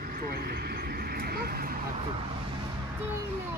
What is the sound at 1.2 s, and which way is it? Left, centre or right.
Speech, right.